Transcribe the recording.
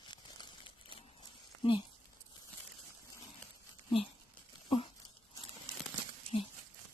นี่ นี่ โอ้ นี่